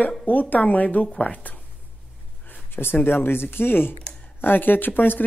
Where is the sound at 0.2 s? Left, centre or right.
Left.